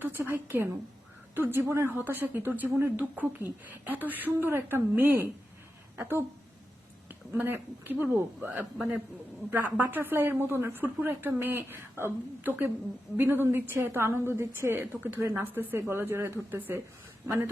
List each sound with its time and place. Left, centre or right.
0.0 s a woman's voice: right